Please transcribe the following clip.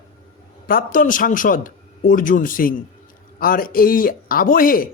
প্রাক্তন সাংসদ অর্জুন সিং। আর এই আবহে।